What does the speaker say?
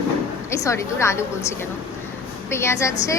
এই সরি, দূর আলু বলছি কেন, পেঁয়াজ আছে।